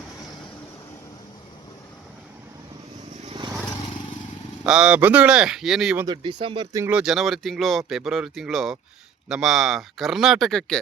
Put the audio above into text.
ಬಂಧುಗಳೇ, ಏನು ಈ ಒಂದು ಡಿಸೆಂಬರ್ ತಿಂಗಳು, ಜನವರಿ ತಿಂಗಳು, ಫೆಬ್ರವರಿ ತಿಂಗಳು ನಮ್ಮ ಕರ್ನಾಟಕಕ್ಕೆ.